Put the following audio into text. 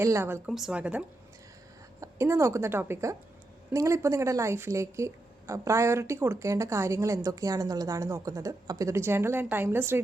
എല്ലാവർക്കും സ്വാഗതം. ഇന്ന് നോക്കുന്ന ടോപ്പിക്ക്, നിങ്ങളിപ്പോൾ നിങ്ങളുടെ ലൈഫിലേക്ക് പ്രയോറിറ്റി കൊടുക്കേണ്ട കാര്യങ്ങൾ എന്തൊക്കെയാണെന്നുള്ളതാണ് നോക്കുന്നത്. അപ്പോൾ ഇതൊരു general and timeless.